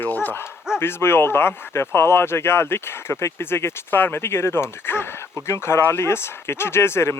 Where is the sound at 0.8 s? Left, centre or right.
Left.